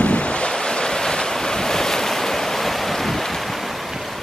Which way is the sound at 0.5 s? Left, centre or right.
Left.